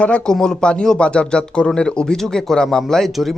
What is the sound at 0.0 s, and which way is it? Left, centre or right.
A man's voice, centre.